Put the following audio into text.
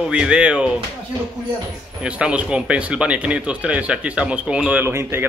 Video. Estamos con Pensilvania 503. Aquí estamos con uno de los integrantes.